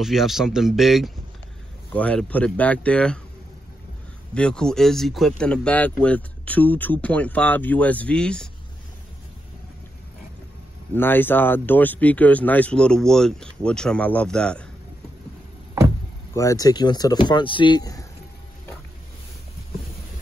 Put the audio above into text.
If you have something big, go ahead and put it back there. Vehicle is equipped in the back with two 2.5 USVs. Nice door speakers, nice little wood trim. I love that. Go ahead and take you into the front seat.